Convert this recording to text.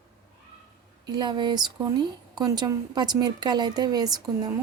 ఇలా వేసుకొని కొంచెం పచ్చిమిరపకాయలు అయితే వేసుకుందాము.